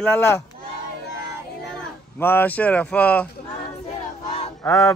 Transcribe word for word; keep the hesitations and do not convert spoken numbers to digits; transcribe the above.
Illallah. Ma Sherifa.